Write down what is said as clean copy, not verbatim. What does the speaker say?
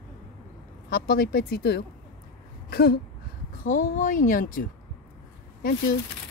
葉っぱがいっぱいついとるよ。かわいいにゃんちゅう。にゃんちゅう。